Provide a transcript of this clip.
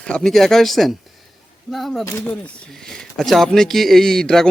আপনি কি একা এসেছেন? না, আমরা দুজন এসেছি। আচ্ছা, আপনি কি এই ড্রাগন